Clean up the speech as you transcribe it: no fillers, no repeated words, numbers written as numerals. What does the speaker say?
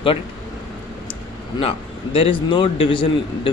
Got it? Now there is no division.